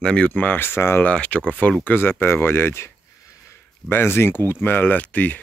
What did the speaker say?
Nem jut más szállás, csak a falu közepe, vagy egy benzinkút melletti.